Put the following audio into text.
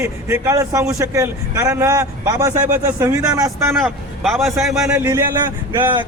हे काळच सांगू शकेल. कारण बाबासाहेबाचं संविधान असताना बाबासाहेबांनी लिहिलेलं.